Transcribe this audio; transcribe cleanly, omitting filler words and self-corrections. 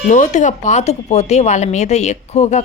లోతుగా పాతుకుపోతే వాళ్ళ మీద ఎక్కువగా.